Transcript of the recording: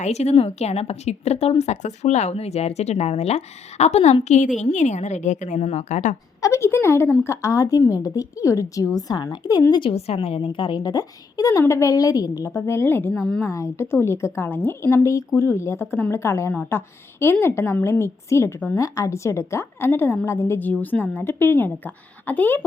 Try ചെയ്ത് നോക്കിയാണ്, പക്ഷേ ഇത്രത്തോളം സക്സസ്ഫുൾ ആവുമെന്ന് വിചാരിച്ചിട്ടുണ്ടായിരുന്നില്ല. അപ്പോൾ നമുക്ക് ഇത് എങ്ങനെയാണ് റെഡിയാക്കുന്നതെന്ന് നോക്കാം കേട്ടോ. അപ്പോൾ ഇതിനായിട്ട് നമുക്ക് ആദ്യം വേണ്ടത് ഈ ഒരു ജ്യൂസാണ്. ഇത് എന്ത് ജ്യൂസാണെന്നല്ലേ നിങ്ങൾക്ക് അറിയേണ്ടത്. ഇത് നമ്മുടെ വെള്ളരി ഉണ്ടല്ലോ, അപ്പോൾ വെള്ളരി നന്നായിട്ട് തൊലിയൊക്കെ കളഞ്ഞ് നമ്മുടെ ഈ കുരുവില്ലേ അതൊക്കെ നമ്മൾ കളയണം കേട്ടോ. എന്നിട്ട് നമ്മൾ മിക്സിയിലിട്ടിട്ടൊന്ന് അടിച്ചെടുക്കുക. എന്നിട്ട് നമ്മൾ അതിന്റെ ജ്യൂസ് നന്നായിട്ട് പിഴിഞ്ഞെടുക്കുക. അതേപോലെ.